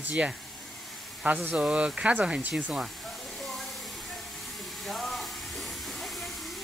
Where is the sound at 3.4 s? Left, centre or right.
Centre.